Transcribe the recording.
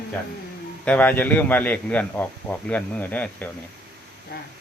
จันทร์แต่ว่าอย่าลืมว่าเลขเลื่อนออกออกเลื่อนมือเด้อเที่ยวนี้ จ้ะ